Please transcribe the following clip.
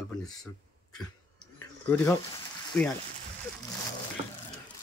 रोटी खाऊ।